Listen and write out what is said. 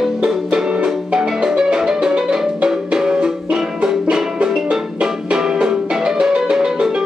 (no speech)